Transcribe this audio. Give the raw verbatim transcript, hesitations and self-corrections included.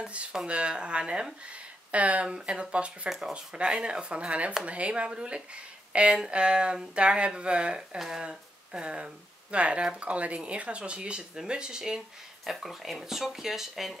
Het is van de H en M. Um, en dat past perfect bij onze gordijnen. Of van de H en M, van de Hema bedoel ik. En um, daar hebben we, uh, um, nou ja, daar heb ik allerlei dingen in gedaan. Zoals hier zitten de mutsjes in. Heb ik er nog één met sokjes. En